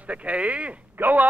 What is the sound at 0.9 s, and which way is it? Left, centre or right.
Speech, right.